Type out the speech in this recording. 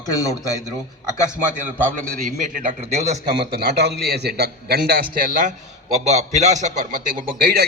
ಮಕ್ಕಳನ್ನ ನೋಡ್ತಾ ಇದ್ರು. ಅಕಸ್ಮಾತ್ ಏನಾದ್ರು ಪ್ರಾಬ್ಲಮ್ ಇದ್ರೆ immediately doctor Devadas Kamath, not only as a ಗಂಡ ಅಷ್ಟೇ ಅಲ್ಲ, ಒಬ್ಬ ಫಿಲಾಸಫರ್ ಮತ್ತು ಒಬ್ಬ ಗೈಡ್.